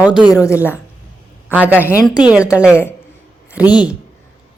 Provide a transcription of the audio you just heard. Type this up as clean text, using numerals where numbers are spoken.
ಯಾವುದೂ ಇರೋದಿಲ್ಲ. ಆಗ ಹೆಂಡತಿ ಹೇಳ್ತಾಳೆ, ರೀ.